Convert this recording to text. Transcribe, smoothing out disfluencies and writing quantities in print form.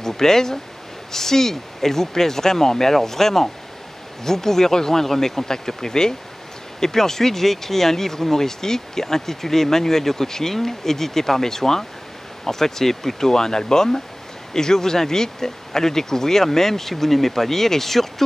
Vous plaise. Si elles vous plaisent vraiment, mais alors vraiment, vous pouvez rejoindre mes contacts privés. Et puis ensuite, j'ai écrit un livre humoristique intitulé Manuel de coaching, édité par Mes Soins. En fait, c'est plutôt un album. Et je vous invite à le découvrir, même si vous n'aimez pas lire, et surtout